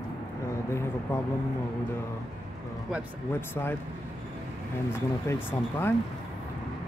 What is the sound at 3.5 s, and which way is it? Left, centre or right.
Speech, centre.